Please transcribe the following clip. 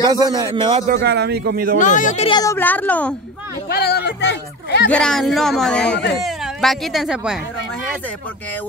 Entonces me va a tocar a mí con mi doble. No, yo quería doblarlo. Gran lomo de... Va, quítense pues. Pero no es ese, porque...